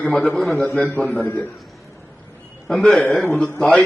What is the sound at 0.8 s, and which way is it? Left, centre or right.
Speech, left.